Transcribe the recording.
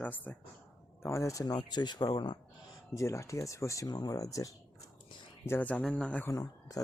রাস্তায়। তো আমাদের হচ্ছে নর্থ 24 পরগনা জেলা, ঠিক আছে, পশ্চিমবঙ্গ রাজ্যের। যারা জানেন না এখনও।